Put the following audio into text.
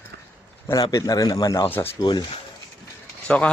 Malapit na rin naman ako sa school. So,